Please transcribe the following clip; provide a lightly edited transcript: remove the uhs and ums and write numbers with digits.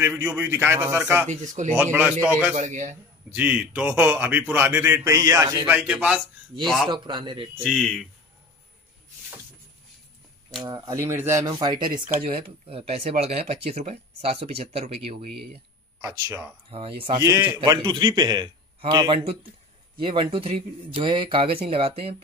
Video भी दिखाया था सर का, बहुत बड़ा स्टॉक है। बढ़ गया है जी। तो अभी पुराने रेट पे ही है आशीष भाई के पास ये स्टॉक पुराने रेट पे जी। अली मिर्जा MM फाइटर, इसका जो है पैसे बढ़ गए हैं 25 रुपए, 775 रुपए की हो गई है ये। अच्छा। हाँ, ये 1 2 3 पे है। हाँ, 1 2, ये 1 2 3 जो है कागज नहीं लगाते हैं।